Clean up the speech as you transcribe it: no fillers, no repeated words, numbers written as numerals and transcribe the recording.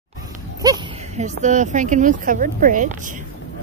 Okay, here's the Frankenmuth Covered Bridge.